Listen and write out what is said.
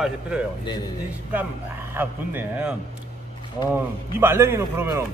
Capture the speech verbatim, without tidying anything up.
맛이 필요해요. 네네네. 이 식감, 아, 좋네. 어, 이 말랭이는 그러면은.